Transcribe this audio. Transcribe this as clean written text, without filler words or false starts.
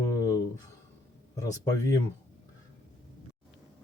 Розповім.